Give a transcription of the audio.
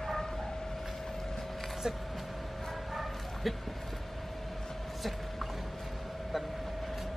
Sik. Hip. Sik.